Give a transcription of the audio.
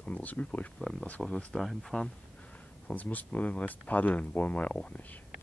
Anderes übrig bleiben, dass wir bis dahin fahren. Sonst müssten wir den Rest paddeln, wollen wir ja auch nicht.